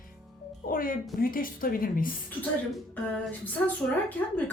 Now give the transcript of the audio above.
Oraya büyüteç tutabilir miyiz? Tutarım. Şimdi sen sorarken böyle